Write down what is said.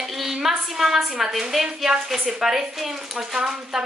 Máxima, máxima tendencia, que se parecen o están también.